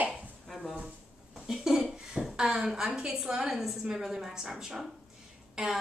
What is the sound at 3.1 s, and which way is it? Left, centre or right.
Speech, centre.